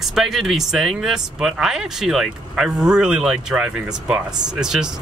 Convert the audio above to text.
Expected to be saying this, but I really like driving this bus. It's just